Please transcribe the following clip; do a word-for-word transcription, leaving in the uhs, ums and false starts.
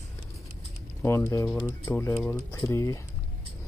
One level, two level, three.